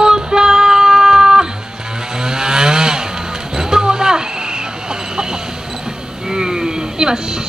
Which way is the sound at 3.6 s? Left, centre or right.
Centre.